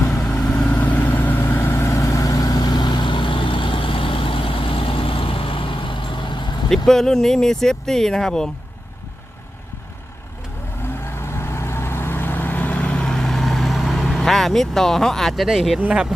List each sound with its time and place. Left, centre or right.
0.3 s vehicle: centre; by 6.5 s left
6.7 s speech: centre
10.8 s vehicle: left; by 15.8 s centre
15.8 s speech: centre